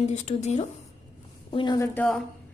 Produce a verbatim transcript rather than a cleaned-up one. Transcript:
This to zero. We know that the